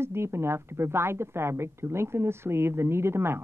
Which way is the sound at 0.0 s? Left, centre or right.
Right.